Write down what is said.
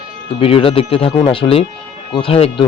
তো ভিডিওটা দেখতে থাকুন, আসলে কোথায় একদম।